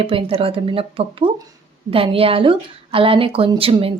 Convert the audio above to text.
అయిపోయిన తర్వాత మినప్పప్పు, ధనియాలు, అలానే కొంచెం.